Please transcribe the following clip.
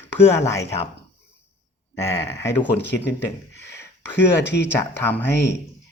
เพื่ออะไรครับ ให้ทุกคนคิดนิดหนึ่ง เพื่อที่จะทำให้